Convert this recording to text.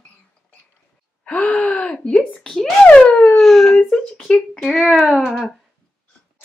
You're cute! Such a cute girl.